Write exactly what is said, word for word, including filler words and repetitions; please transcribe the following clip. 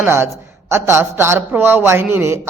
आता स्टार प्रवाह वाहिनीने.